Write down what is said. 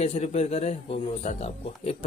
कैसे रिपेयर करें वो मैं बताता हूँ आपको। एक।